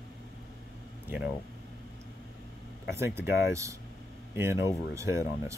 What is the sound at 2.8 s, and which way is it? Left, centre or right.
Speech, centre.